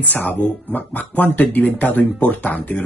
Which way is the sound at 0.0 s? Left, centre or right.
Left.